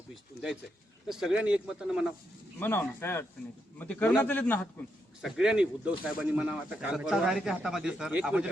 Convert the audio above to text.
ओबीसीतून द्यायचं आहे, तर सगळ्यांनी एकमतानं म्हणावं. म्हणाव ना, काय अडचण नाही. मग ते करण्यात आलेत ना हटकून. सगळ्यांनी, उद्धव साहेबांनी म्हणावं. आता काल परवा सत्ताधारीच्या हातामध्ये सर. एक मिनिट.